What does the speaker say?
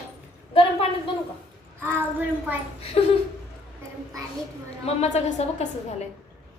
गरम पाण्यात बनवू का? हा, गरम पाणी, गरम पाणीत बनव. मम्माचा घसा बघ कसं झालंय.